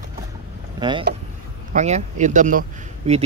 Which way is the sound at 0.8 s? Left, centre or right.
Centre.